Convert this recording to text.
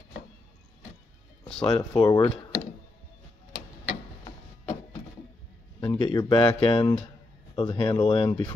Slide it forward. Then get your back end of the handle in before.